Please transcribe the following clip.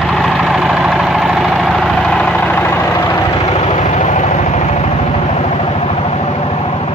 (no speech)